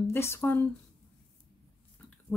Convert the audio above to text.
This one